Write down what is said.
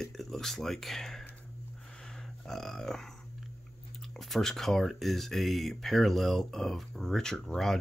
It looks like first card is a parallel of Richard.